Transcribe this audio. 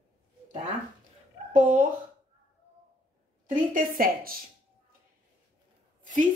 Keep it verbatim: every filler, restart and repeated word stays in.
tá? Por trinta e sete. Fiz.